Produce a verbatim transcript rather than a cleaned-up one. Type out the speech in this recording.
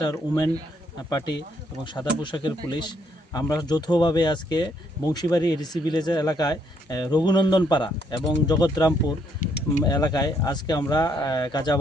Women party এবং সাদা পোশাকের পুলিশ, আমরা যৌথভাবে আজকে বংশীবাড়ি এডিসি ভিলেজের এলাকায় রঘুনন্দন পাড়া এবং জগৎরামপুর এলাকায় আজকে আমরা গাঁজা।